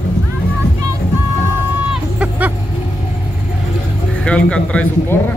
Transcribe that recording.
Hellcat trae su porra.